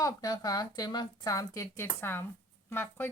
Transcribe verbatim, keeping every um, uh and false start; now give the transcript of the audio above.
อบนะคะ เจมักสามเจ็ดเจ็ดสามมักค่อย